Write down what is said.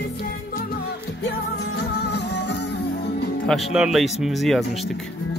Taşlarla ismimizi yazmıştık.